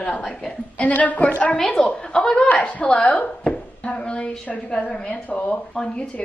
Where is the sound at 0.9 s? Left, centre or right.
Left.